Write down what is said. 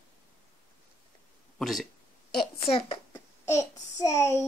What is it? It's a.